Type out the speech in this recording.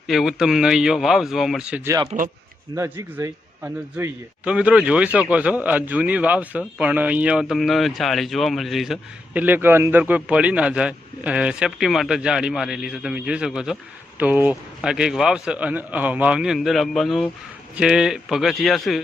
એવું તમને અહીંયા વાવ જોવા મળશે, જે આપણો નજીક જઈ અને જોઈએ. તો મિત્રો, જોઈ શકો છો, આ જૂની વાવ છે, પણ અહીંયા તમને જાળી જોવા મળી રહી છે, એટલે કે અંદર કોઈ પડી ના જાય, સેફટી માટે જાળી મારેલી છે. તમે જોઈ શકો છો. તો આ કંઈક વાવ છે અને વાવની અંદર આવવાનું જે પગથિયા છે.